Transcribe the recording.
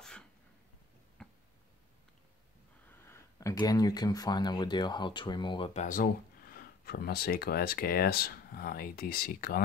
Again, you can find a video how to remove a bezel from a Seiko SKS EDC.